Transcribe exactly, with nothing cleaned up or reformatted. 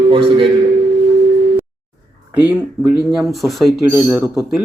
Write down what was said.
Course കഴിഞ്ഞത്. Team വിഴിഞ്ഞം സൊസൈറ്റിയുടെ നേതൃത്വത്തിൽ.